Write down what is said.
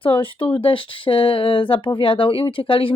Coś, tu deszcz się zapowiadał i uciekaliśmy.